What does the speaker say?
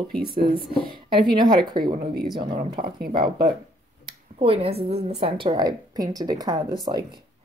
Pieces. And if you know how to create one of these, you'll know what I'm talking about. But point is in the center, I painted it kind of this like